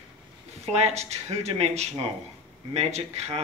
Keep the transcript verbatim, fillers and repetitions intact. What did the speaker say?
Flat two-dimensional magic carpet.